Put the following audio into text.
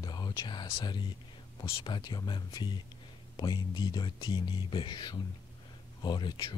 ها چه اثری مثبت یا منفی با این دید دینی بهشون وارد شد.